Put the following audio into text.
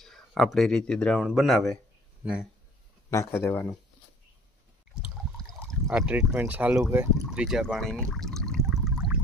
આપણી રીતે દ્રાવણ બનાવે ને નાખી દેવાનું. આ ટ્રીટમેન્ટ ચાલુ છે ત્રીજા પાણીની.